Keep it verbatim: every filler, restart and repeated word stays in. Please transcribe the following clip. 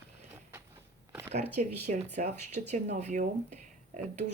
W karcie wisielca w szczycie nowiu.